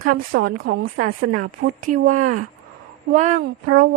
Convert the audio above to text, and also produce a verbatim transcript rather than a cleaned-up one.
คำสอนของศาสนาพุทธที่ว่า ว่างเพราะ